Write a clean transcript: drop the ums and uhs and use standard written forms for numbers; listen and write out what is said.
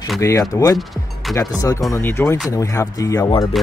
We got the wood, we got the silicone on the joints, and then we have the water